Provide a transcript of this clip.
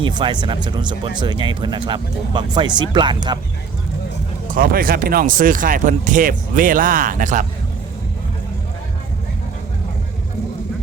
มีฝ่ายสนับสนุนสปอนเซอร์ใหญ่เพิ่นนะครับ ผมบั้งไฟ 10 ล้านครับ ขออภัยครับพี่น้อง ชื่อค่ายเพิ่นเทพเวลานะครับ